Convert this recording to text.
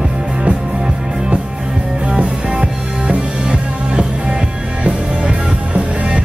(no speech)